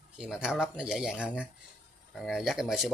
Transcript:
Khi mà tháo lắp nó dễ dàng hơn ha. Còn dắt MC.